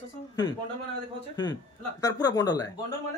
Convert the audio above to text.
Bundle ମାନେ ଦେଖାଉଛେ। ହେଲା। ତାର ପୁରା ବଣ୍ଡଲ ହେ। ବଣ୍ଡଲ ମାନେ।